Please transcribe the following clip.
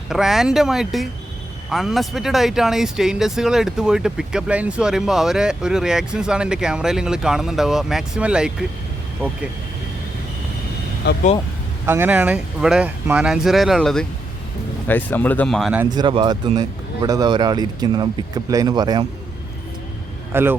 റാൻഡമായിട്ട് unexpected ആയിട്ടാണ് ഈ സ്റ്റെയിൻഡസുകൾ എടുത്തു പോയിട്ട് പിക്കപ്പ് ലൈൻസ് പറയുമ്പോൾ അവരെ ഒരു റിയാക്ഷൻസ് ആണ് എന്റെ ക്യാമറയിൽ നിങ്ങൾ കാണുന്നുണ്ടാവുക. Maximum like. Okay, അപ്പോൾ അങ്ങനെയാണ് ഇവിടെ മാനാഞ്ചിറയിലുള്ളത്. ഗൈസ്, നമ്മളിത് മാനാഞ്ചിറ ഭാഗത്തുനിന്ന് ഇവിടെ ദാ ഒരാൾ ഇരിക്കുന്നു. പിക്കപ്പ് ലൈന് പറയാം. ഹലോ.